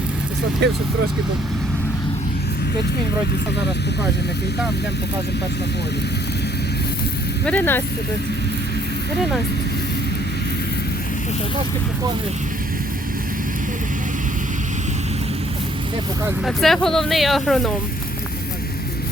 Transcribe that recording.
Посадив, щоб трошки тут. Ячмінь вроді зараз покажемо, який там, йдемо покажемо перш на полі. Бери Настю тут. Бери Настю. Ну що, ножки покормлю. Не показуємо. А це головний агроном.